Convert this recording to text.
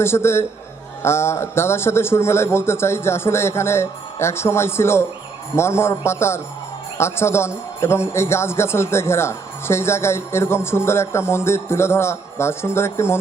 সাথে দাদার সাথে সুর মেলাই বলতে চাই যে আসলে এখানে এক সময় ছিল মর্মর পাতার আচ্ছাদন এবং এই গাছগাছালিতে ঘেরা, সেই জায়গায় এরকম সুন্দর একটা মন্দির তুলে ধরা বা সুন্দর একটি মন্দির।